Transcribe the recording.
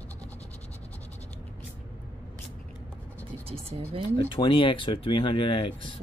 57. A 20x or 300x.